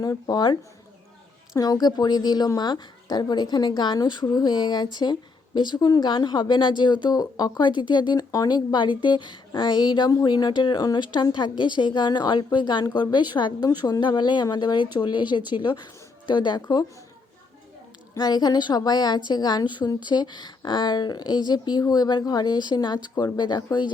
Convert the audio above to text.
পর ওকে পরিয়ে দিল মা। তারপর এখানে গানও শুরু হয়ে গেছে। বেশিক্ষণ গান হবে না, যেহেতু অক্ষয় তৃতীয়ার দিন অনেক বাড়িতে এইরকম হরিণটের অনুষ্ঠান থাকে, সেই কারণে অল্পই গান করবে। একদম সন্ধ্যাবেলায় আমাদের বাড়ি চলে এসেছিলো। তো দেখো, আর এখানে সবাই আছে, গান শুনছে। আর এই যে পিহু এবার ঘরে এসে নাচ করবে, দেখো এই।